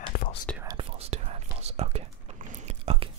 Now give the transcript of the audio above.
Handfuls, two handfuls, two handfuls. Okay. Okay.